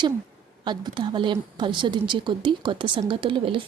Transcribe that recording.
అద్భుతావలయం. పరిశోధించే కొద్దీ కొత్త సంగతులు వెలుగు.